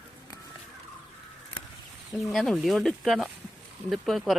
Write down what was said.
ഇങ്ങനെ നുള്ളിയോണ്ട് നിൽക്കണം. ഇതിപ്പോൾ കുറേ.